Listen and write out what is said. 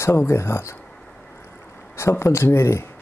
सबके साथ, सब पंथ मेरे।